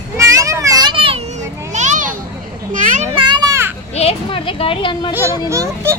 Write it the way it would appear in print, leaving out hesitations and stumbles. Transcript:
ಹೇಗ್ ಮಾಡ್ದೆ? ಗಾಡಿ ಆನ್ ಮಾಡ್ಸಲ್ಲ ನೀನು?